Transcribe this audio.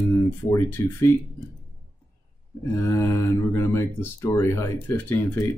42 feet. And we're going to make the story height 15 feet.